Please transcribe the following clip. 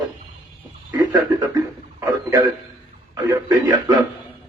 চিকিৎসার জন্য ভারত গেলেন, আমি যখন বেরিয়ে আসলাম।